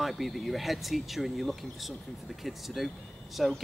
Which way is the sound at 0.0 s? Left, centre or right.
Centre.